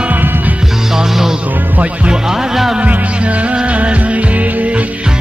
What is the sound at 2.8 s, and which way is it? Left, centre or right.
Music, right.